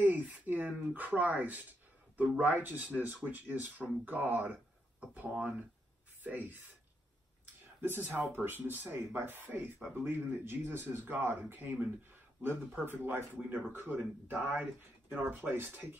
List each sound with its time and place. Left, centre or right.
0.0 s a sound: right
2.3 s speech: right
7.8 s speech: right
12.8 s speech: right